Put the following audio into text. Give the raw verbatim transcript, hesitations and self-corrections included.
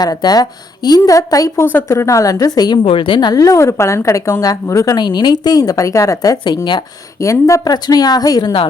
இந்த தைப்பூச திருநாள் அன்று செய்யும் பொழுது நல்ல ஒரு பலன் கிடைக்குங்க. முருகனை நினைத்து இந்த பரிகாரத்தை செய்யுங்க. எந்த பிரச்சனையாக இருந்தாலும்.